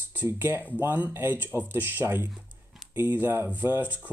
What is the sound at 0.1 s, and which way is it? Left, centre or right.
Speech, right.